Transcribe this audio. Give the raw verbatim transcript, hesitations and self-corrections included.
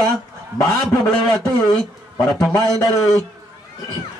Mampu melewati para pemain dari.